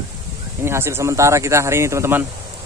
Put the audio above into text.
Ini hasil sementara kita hari ini teman-teman.